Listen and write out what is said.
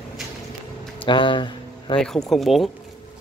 A2004.